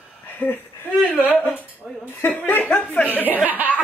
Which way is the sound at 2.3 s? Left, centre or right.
Left.